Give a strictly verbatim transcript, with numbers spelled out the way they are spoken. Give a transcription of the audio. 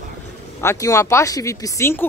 Aqui um Apache V I P cinco.